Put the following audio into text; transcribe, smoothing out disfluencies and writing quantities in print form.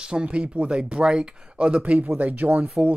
Some people they break, other people they join forces.